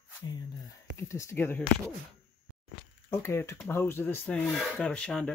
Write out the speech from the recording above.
And get this together here shortly. Okay, I took my hose to this thing, got it shined up.